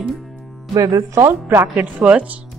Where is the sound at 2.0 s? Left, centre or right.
Right.